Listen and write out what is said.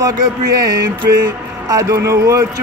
Fuck a PMP. I don't know what you.